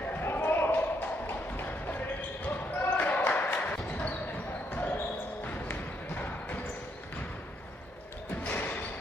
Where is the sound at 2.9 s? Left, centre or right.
Left.